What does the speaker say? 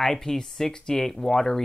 IP68 water